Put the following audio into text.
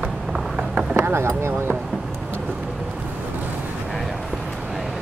Khá là rộng nha mọi người.